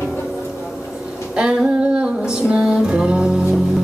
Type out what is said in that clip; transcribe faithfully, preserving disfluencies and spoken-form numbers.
I lost my ball.